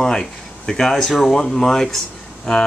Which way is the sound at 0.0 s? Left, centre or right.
Centre.